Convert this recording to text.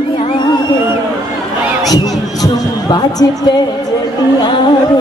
छुम छुम बाजे पैजनिया।